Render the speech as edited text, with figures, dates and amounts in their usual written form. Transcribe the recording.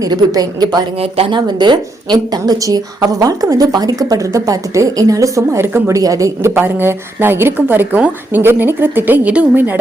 நிரூபிப்பேன். இங்க பாருங்க, தனா வந்து என் தங்கச்சி, அவ வாழ்க்கை வந்து பாதிக்கப்படுறத பார்த்துட்டு என்னால சும்மா இருக்க முடியாது. இங்க பாருங்க, நான் இருக்கும் வரைக்கும் நீங்க நினைக்கிற திட்டம் எதுவுமே.